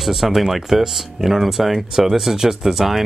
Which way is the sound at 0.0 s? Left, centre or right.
Centre.